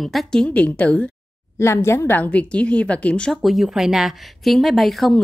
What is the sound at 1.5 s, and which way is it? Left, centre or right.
A woman's voice, left.